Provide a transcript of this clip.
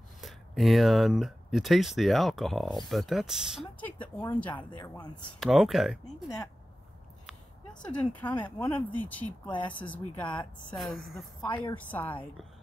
And you taste the alcohol, but that's... I'm going to take the orange out of there once. Okay. Maybe that. You also didn't comment. One of the cheap glasses we got says the fireside.